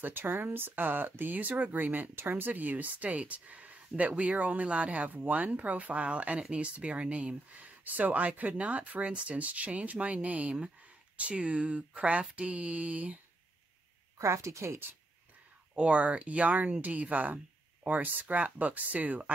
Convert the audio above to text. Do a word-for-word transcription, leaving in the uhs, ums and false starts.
The terms, uh, the user agreement, terms of use state that we are only allowed to have one profile and it needs to be our name. So I could not, for instance, change my name to Crafty, Crafty Kate or Yarn Diva or Scrapbook Sue.